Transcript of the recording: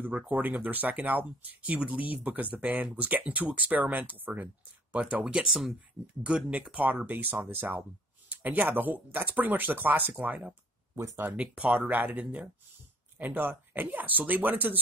The recording of their second album, he would leave because the band was getting too experimental for him. But we get some good Nic Potter bass on this album. And yeah, that's pretty much the classic lineup with Nic Potter added in there. And yeah, so they went into the